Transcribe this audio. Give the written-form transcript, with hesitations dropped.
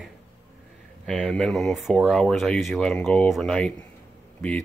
And minimum of 4 hours. I usually let them go overnight, be